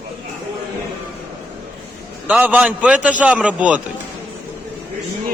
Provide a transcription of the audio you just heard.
Да, Вань, по этажам работай.